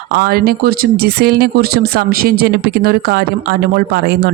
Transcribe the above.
ആര്യനെക്കുറിച്ചും ജിസേലിനെ കുറിച്ചും സംശയം ജനിപ്പിക്കുന്ന ഒരു കാര്യം അനുമോൾ പറയുന്നുണ്ട്.